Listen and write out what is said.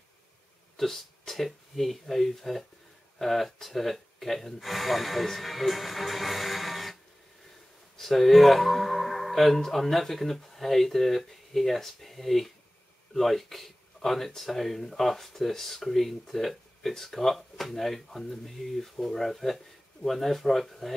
just tip me over to getting one basically. So yeah, and I'm never going to play the PSP like on its own off the screen that it's got, you know, on the move or wherever. Whenever I play